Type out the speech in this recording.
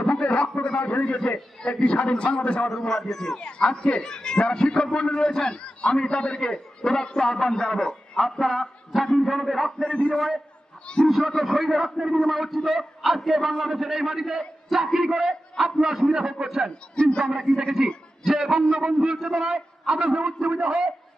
বুকের রক্তকে তারা ঢেলে দিয়েছে, একটি স্বাধীন বাংলাদেশ আমাদের উপহার দিয়েছে। আজকে যারা শিক্ষক মন্ডলী রয়েছেন, আমি তাদেরকে উদাত্ত আহ্বান জানাবো, আপনারা জাতির জনকের রক্তের বিনিময়ে, 30 লক্ষ শহীদের রক্তের বিনিময়ে অর্জিত আজকে বাংলাদেশের এই মাটিতে চাকরি করে আপনারা সুবিধা ভোগ করছেন। কিন্তু আমরা কি দেখেছি যে বঙ্গবন্ধুর চেতনায় আদর্শে উজ্জীবিত হয়ে।